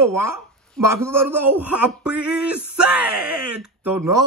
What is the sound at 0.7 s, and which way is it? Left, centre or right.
Speech, right.